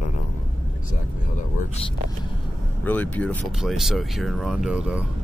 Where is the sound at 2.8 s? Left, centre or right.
Centre.